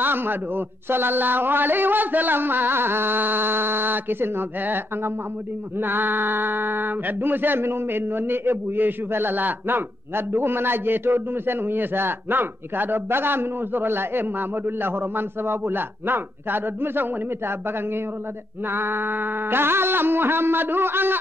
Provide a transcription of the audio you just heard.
Muhammadu sallallahu alaihi wasallam, kisi nɔ bɛ an ka Muhamadu ma. Naam. Denmisɛn minnu bɛ yen nɔ ni e b'u ye sufɛla la. Naam. Nka dugu mana jɛ, i t'o denmisɛnninw ye sa. Naam. I k'a dɔn bagan minnu sɔrɔla e Mamadu lahɔrɔman sababu la. Naam. I k'a dɔn denmisɛnw kɔni bɛ taa bagan gɛnyɔrɔ la dɛ. Naam. K'ala Muhammadu an ka.